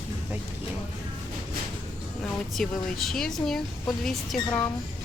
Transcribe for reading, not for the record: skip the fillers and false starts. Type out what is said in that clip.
Такі. На оці величезні по 200 грам.